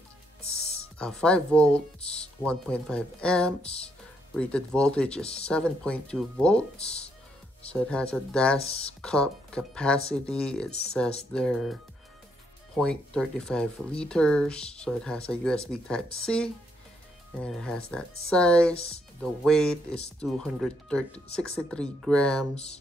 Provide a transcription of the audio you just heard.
It's 5 volts, 1.5 amps. Rated voltage is 7.2 volts. So it has a DaskCup capacity. It says there 0.35 liters. So it has a USB Type-C and it has that size. The weight is 263 grams.